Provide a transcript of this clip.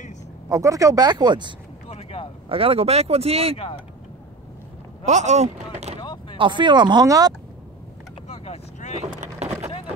I've got to go backwards. Gotta go. I got to go backwards here. Uh-oh. I feel I'm hung up. Gotta go straight. Turn the